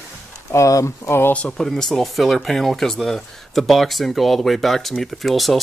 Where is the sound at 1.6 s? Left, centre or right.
Centre.